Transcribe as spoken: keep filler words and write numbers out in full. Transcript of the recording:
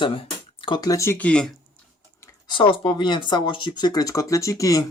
Kotleciki. Sos powinien w całości przykryć kotleciki.